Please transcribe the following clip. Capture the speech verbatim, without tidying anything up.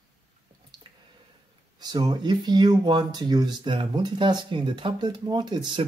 So if you want to use the multitasking in the tablet mode, it's